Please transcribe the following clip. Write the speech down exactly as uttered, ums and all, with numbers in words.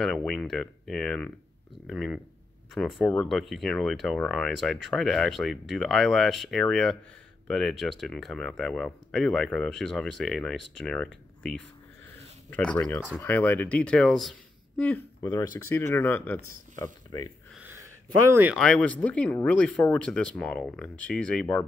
Kind of winged it, and I mean, from a forward look, you can't really tell her eyes. I tried to actually do the eyelash area, but it just didn't come out that well. I do like her, though. She's obviously a nice generic thief. Tried to bring out some highlighted details. Eh, whether I succeeded or not, that's up to debate. Finally, I was looking really forward to this model, and she's a barbarian.